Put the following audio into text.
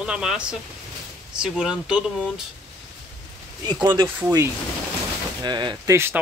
Na massa, segurando todo mundo. E quando eu fui testar